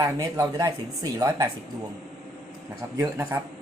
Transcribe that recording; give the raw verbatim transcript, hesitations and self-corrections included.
างเมตรเราจะได้ถึง สี่ร้อยแปดสิบ ดวง นะครับ เยอะนะครับ